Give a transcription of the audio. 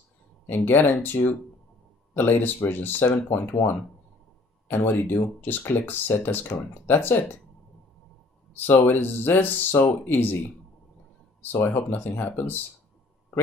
and get into the latest version 7.1. And what do you do? Just click set as current. That's it. So it is this so easy. So I hope nothing happens.